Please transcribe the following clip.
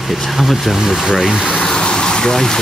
It's hammered down with rain. It's dry.